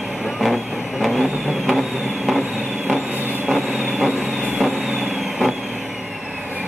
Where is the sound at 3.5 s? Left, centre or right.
Centre.